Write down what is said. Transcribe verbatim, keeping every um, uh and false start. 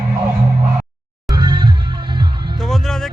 তো বন্ধুরা।